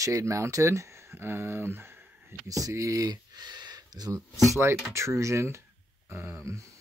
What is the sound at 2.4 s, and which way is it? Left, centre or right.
Speech, right.